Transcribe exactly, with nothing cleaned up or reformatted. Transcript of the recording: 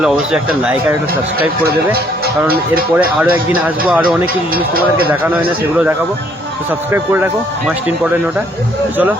অবশ্যই একটা লাইক আর একটা সাবস্ক্রাইব করে দেবে, কারণ এরপরে আরও একদিন আসবো, আরও অনেক কিছু জিনিস তোমাদেরকে দেখানো হয় না, সেগুলো দেখাবো। তো সাবস্ক্রাইব করে রাখো, মাস্ট ইম্পর্টেন্ট ওটা। তো চলো।